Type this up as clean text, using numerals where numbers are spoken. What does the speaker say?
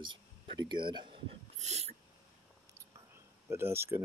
Is pretty good. But that's going